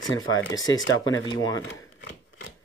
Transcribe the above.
And 5. Just say stop whenever you want.